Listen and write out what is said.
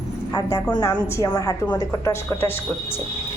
আর দেখো নামছি, আমার হাঁটুর মধ্যে কটাস কটাস করছে।